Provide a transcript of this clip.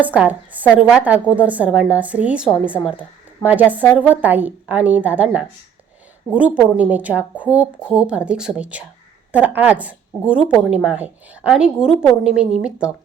नमस्कार. सर्वात अगोदर सर्वांना श्री स्वामी समर्थ. माझ्या सर्व ताई आणि दादांना गुरुपौर्णिमेच्या खूप खूप हार्दिक शुभेच्छा. तर आज गुरुपौर्णिमा आहे आणि गुरुपौर्णिमेनिमित्त.